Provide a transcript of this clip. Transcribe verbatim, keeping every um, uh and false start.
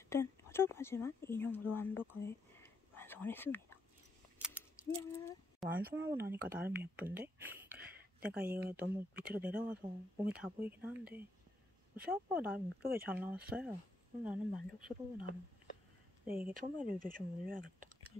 어쨌든 허접하지만 인형도 완벽하게 완성을 했습니다. 안녕. 완성하고 나니까 나름 예쁜데? 내가 이거 너무 밑으로 내려와서 몸이 다 보이긴 하는데 생각보다 나름 예쁘게 잘 나왔어요. 나는 만족스러워 나름. 근데 이게 소매를 위로 좀 올려야겠다.